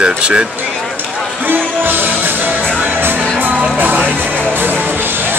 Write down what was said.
That shit.